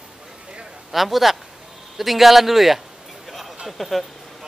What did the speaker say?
Lampu tak? Ketinggalan dulu ya?